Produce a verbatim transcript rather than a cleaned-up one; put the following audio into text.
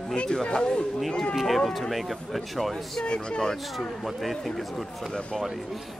Need to ha- need to be able to make a, a choice in regards to what they think is good for their body.